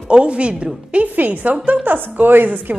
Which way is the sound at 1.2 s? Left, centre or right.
Right.